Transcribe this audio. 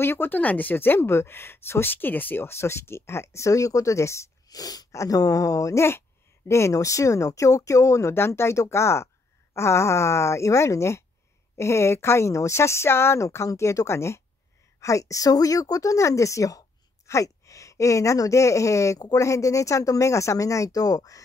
いうことなんですよ。全部組織ですよ、組織。はい。そういうことです。ね、例の州の教教の団体とか、いわゆるね、会のシャッシャーの関係とかね。はい。そういうことなんですよ。はい。なので、ここら辺でね、ちゃんと目が覚めないと、